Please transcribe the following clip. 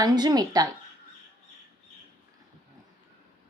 பஞ்சு மிட்டாய்.